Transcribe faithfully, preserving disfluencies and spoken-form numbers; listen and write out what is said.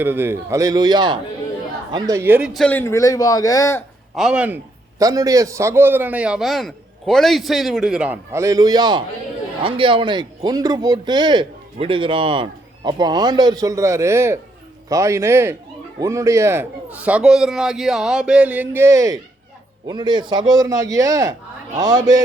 ஹல்லேலூயா. அந்த எரிச்சலின் விளைவாக அவன் தன்னுடைய சகோதரனை அவன் கொலை செய்து விடுகிறான். ஹல்லேலூயா. அங்கே அவனை கொன்று போட்டு விடுகிறான். அப்போ ஆண்டவர் சொல்றாரு, காயினே, உன்னுடைய சகோதரனாகிய ஆபேல் எங்கே? உன்னுடைய சகோதரனாகிய ஆபேல்.